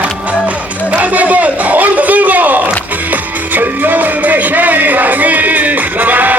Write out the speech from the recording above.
다시 한번 오른손 들고 전력의 해양을.